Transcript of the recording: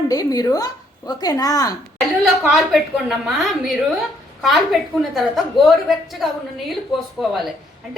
మీరు, ఓకేనా? పళ్ళెంలో కాలు పెట్టుకోండి అమ్మా. మీరు కాలు పెట్టుకున్న తర్వాత గోరువెచ్చగా ఉన్న నీళ్ళు పోసుకోవాలి. అంటే.